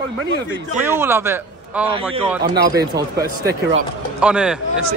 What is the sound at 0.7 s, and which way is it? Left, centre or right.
A man's voice, centre.